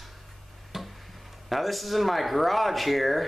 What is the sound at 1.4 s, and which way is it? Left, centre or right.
Speech, centre.